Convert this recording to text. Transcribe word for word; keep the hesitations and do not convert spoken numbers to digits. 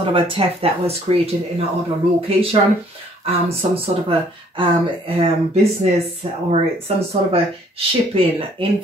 Sort of a theft that was created in another location, um, some sort of a um, um, business or some sort of a shipping.